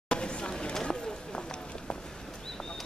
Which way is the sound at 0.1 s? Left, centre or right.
Left.